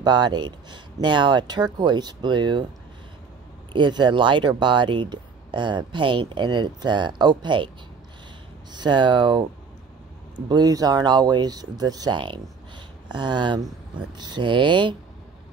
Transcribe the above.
Bodied. Now, a turquoise blue is a lighter bodied paint, and it's opaque. So blues aren't always the same. Let's see.